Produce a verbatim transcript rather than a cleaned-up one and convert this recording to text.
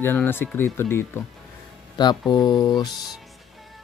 Ganun ang sikreto dito. Tapos,